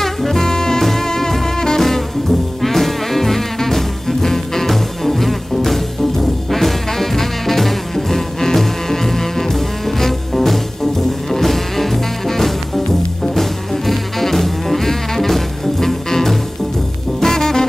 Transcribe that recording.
(no speech)